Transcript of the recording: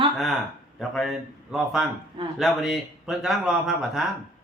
เดี๋ยวค่อยรอฟัง แล้ววันนี้เพิ่นกำลังรอพระประธาน